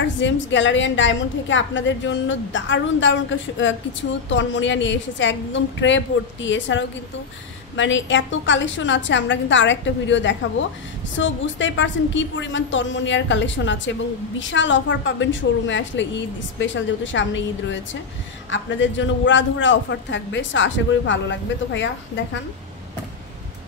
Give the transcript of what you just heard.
James gallery and diamond থেকে আপনাদের জন্য দারুণ দারুণ কিছু তন্মনিয়া নিয়ে এসেছে, একদম ট্রে ভর্তি। এছাড়াও কিন্তু মানে এত কালেকশন আছে, আমরা কিন্তু আরও একটা ভিডিও দেখাবো। সো বুঝতেই পারছেন কি পরিমাণ তন্মনিয়ার কালেকশন আছে এবং বিশাল অফার পাবেন শোরুমে আসলে। ঈদ স্পেশাল, যেহেতু সামনে ঈদ রয়েছে, আপনাদের জন্য উড়াধুরা অফার থাকবে। সো আশা করি ভালো লাগবে। তো ভাইয়া দেখান।